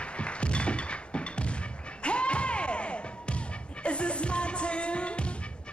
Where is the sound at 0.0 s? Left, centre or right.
Left.